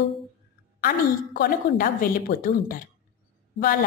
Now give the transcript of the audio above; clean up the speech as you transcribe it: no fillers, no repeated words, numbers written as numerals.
అని కొనకుండా వెళ్ళిపోతూ ఉంటారు. వాళ్ళ.